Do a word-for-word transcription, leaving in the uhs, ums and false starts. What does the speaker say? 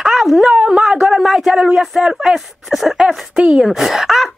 Have no, my God Almighty, hallelujah, self-esteem.